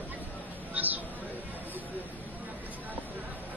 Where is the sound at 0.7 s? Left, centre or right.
Right.